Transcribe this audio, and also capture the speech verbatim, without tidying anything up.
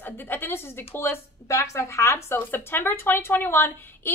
I think this is the coolest bags I've had. So September twenty twenty-one.